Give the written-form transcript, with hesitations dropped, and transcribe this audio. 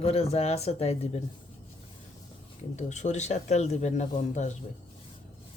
ঘরে যা আছে তাই দিবেন, কিন্তু সরিষার তেল দিবেন না, গন্ধ আসবে।